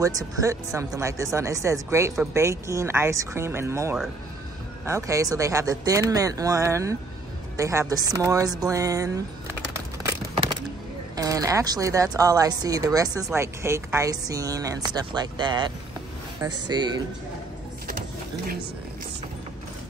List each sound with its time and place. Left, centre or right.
0.0 s speech: centre
11.1 s speech: centre
16.4 s speech: right